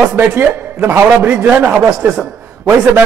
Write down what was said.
बस बैठिए, एकदम हावड़ा ब्रिज जो है ना, हावड़ा स्टेशन, वहीं से।